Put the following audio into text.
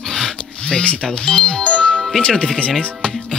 Estoy excitado. Pinche notificaciones.